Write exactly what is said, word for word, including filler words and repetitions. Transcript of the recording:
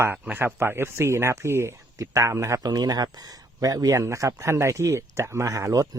ฝากนะครับฝาก FC นะครับที่ติดตามนะครับตรงนี้นะครับ แวะเวียนนะครับท่านใดที่จะมาหารถ